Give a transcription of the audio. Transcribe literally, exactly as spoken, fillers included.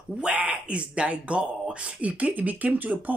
Where is thy God? It came, it became to a point.